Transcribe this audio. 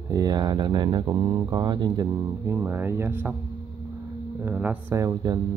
Thì đợt này nó cũng có chương trình khuyến mãi giá sốc flash sale trên.